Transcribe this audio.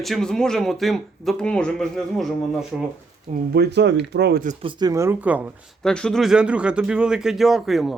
Чим зможемо, тим допоможемо. Ми ж не зможемо нашого бойця відправити з пустими руками. Так що, друзі, Андрюха, тобі велике дякуємо.